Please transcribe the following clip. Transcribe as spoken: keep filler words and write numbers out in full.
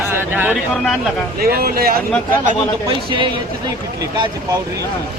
चोरी करून आणला का? लय हो, लय. आणि मग काय अजून तर पैसे याचे नाही फिटले काचे पावडरी.